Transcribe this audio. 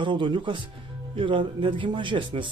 Raudoniukas yra netgi mažesnis.